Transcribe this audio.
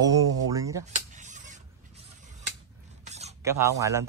Hù hù liền vậy đó. Cái phao ở ngoài lên.